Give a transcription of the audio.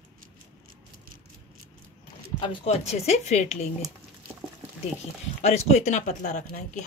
अब इसको अच्छे से फेंट लेंगे, देखिए। और इसको इतना पतला रखना है कि।